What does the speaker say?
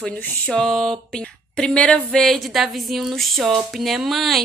Foi no shopping. Primeira vez de Davizinho no shopping, né, mãe?